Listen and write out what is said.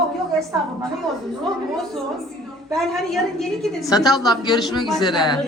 Yok yok, estağfurullah. Ne olsun? Olsun. Ben hani yarın gelin gidelim. Sat ablam, görüşmek üzere.